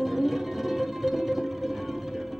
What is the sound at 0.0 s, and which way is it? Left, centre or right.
Music, centre.